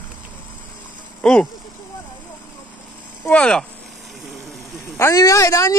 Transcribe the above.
Oh. Voilà. Ani.